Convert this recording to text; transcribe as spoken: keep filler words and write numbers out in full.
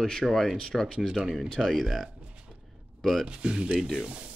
Really sure why the instructions don't even tell you that, but they do.